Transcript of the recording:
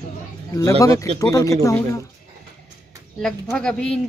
लगभग टोटल कितना हो गया? लगभग अभी।